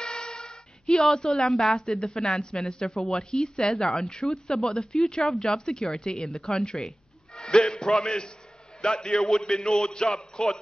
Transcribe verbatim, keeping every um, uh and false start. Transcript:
He also lambasted the finance minister for what he says are untruths about the future of job security in the country. They promised that there would be no job cut.